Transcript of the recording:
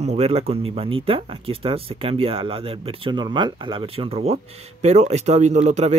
Moverla con mi manita. Aquí está, se cambia a la versión normal, a la versión robot. Pero estaba viendo la otra vez.